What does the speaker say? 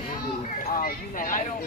Oh, you know.